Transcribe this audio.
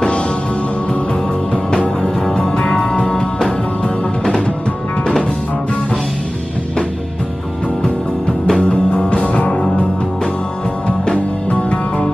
(no speech)